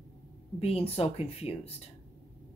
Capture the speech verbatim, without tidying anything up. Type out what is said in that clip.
being so confused.